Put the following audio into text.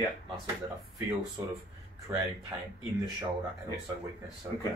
muscles that I feel sort of creating pain in the shoulder and also weakness. So